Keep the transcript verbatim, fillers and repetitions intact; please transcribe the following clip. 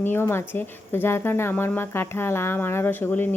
নিয়ম আছে। তো যার কারণে আমার মা কাঁঠাল, আম, আনারস এগুলি।